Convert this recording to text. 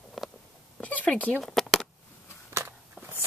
She's pretty cute. Let's